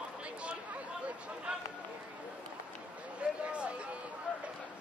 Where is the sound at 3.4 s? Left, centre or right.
Right.